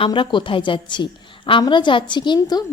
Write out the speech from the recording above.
আমরা কোথায় যাচ্ছি। আমরা যাচ্ছি কিন্তু।